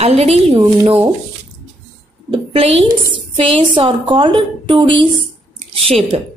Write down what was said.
Already you know the plane's face are called 2D shape.